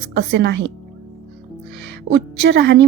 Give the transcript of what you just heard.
असे नाही. उच्च राहणी.